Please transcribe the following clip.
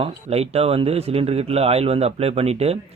லைட்டாக வந்து cylinder கிட்டில் oil வந்து அப்ளை பண்ணிவிட்டு.